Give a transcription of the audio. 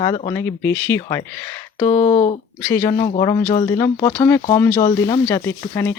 স্বাদ অনেক বেশি হয়। তো সেই জন্য গরম জল দিলাম। প্রথমে কম জল দিলাম যাতে একটুখানি।